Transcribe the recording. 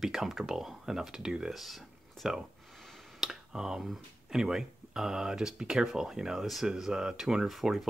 Be comfortable enough to do this. So anyway, just be careful. You know, this is 240